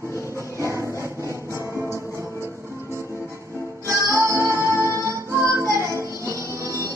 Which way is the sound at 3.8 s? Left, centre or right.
Right.